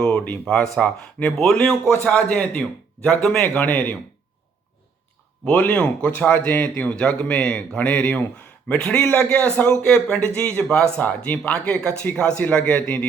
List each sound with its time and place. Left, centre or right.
0.0 s a man's voice: centre
5.5 s a man's voice: left
11.0 s a man's voice: left